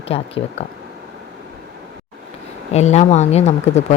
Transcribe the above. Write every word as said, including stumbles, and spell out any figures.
ആക്കി വെക്കാം. എല്ലാ മാങ്ങയും നമുക്കിതുപോലെ.